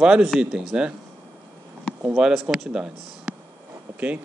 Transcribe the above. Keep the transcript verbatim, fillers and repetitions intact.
Vários itens, né? Com várias quantidades, ok?